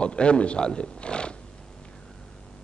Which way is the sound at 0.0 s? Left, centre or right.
Left.